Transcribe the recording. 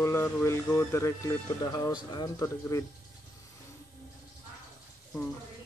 Solar will go directly to the house and to the grid.